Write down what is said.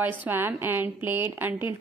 Swam and played until